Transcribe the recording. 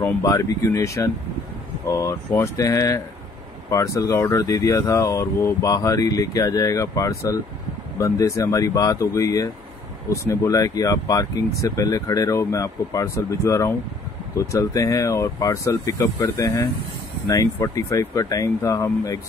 From Barbeque Nation और पहुंचते हैं। पार्सल का ऑर्डर दे दिया था और वो बाहर ही लेके आ जाएगा पार्सल। बंदे से हमारी बात हो गई है, उसने बोला है कि आप पार्किंग से पहले खड़े रहो, मैं आपको पार्सल भिजवा रहा हूँ। तो चलते हैं और पार्सल पिकअप करते हैं। 9:45 का टाइम था, हम।